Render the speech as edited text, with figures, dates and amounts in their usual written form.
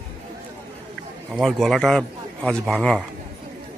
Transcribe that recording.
আমার গলাটা আজ ভাঙা।